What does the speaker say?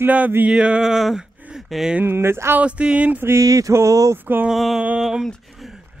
Klavier, wenn es aus dem Friedhof kommt.